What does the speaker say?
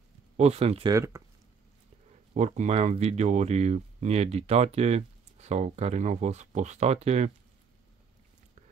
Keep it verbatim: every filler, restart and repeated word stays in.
O să încerc. Oricum mai am videouri needitate sau care nu au fost postate.